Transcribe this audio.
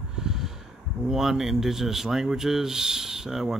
One Indigenous languages, one.